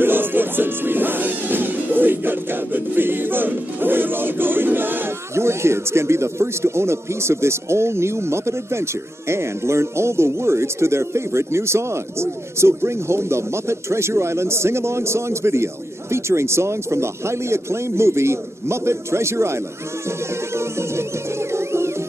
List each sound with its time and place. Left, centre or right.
0.0 s music: right
5.3 s speech: right
20.5 s music: right